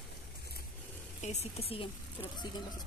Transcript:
Sí te siguen, pero te siguen los